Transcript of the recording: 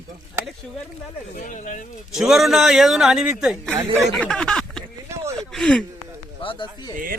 Sugar ఉన్నా ఏదున్నా అని వీక్తాయి.